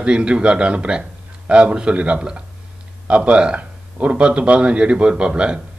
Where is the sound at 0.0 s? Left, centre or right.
Centre.